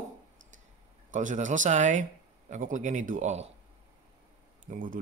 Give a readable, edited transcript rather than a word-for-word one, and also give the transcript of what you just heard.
Kalau sudah selesai, aku klik ini do all. Tunggu dulu.